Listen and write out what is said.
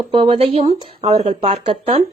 போவதையும் அவர்கள் பார்க்கத்தான்.